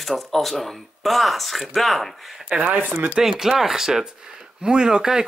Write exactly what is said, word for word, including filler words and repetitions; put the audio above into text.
Heeft dat als een baas gedaan. En hij heeft hem meteen klaargezet. Moet je nou kijken.